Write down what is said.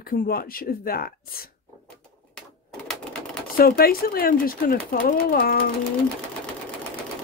You can watch that. So basically I'm just going to follow along.